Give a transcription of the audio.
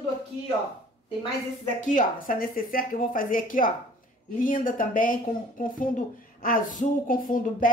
Aqui, ó. Tem mais esses aqui, ó. Essa necessaire que eu vou fazer aqui, ó. Linda também, com fundo azul, com fundo bege.